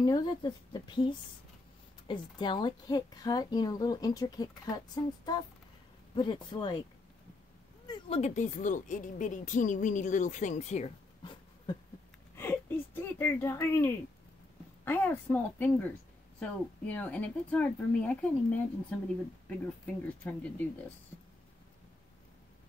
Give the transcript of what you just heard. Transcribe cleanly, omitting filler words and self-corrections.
Know that the piece is delicate cut, you know, little intricate cuts and stuff, but it's like, look at these little itty bitty teeny weeny little things here. These teeth are tiny. I have small fingers, so, you know, and if it's hard for me, I couldn't imagine somebody with bigger fingers trying to do this.